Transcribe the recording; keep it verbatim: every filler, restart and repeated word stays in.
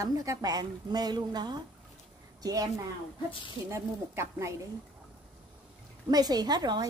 Lắm đó các bạn, mê luôn đó. Chị em nào thích thì nên mua một cặp này đi. Mê xì hết rồi.